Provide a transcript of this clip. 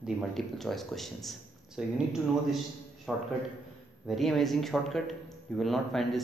the multiple choice questions. So you need to know this shortcut, very amazing shortcut. You will not find this.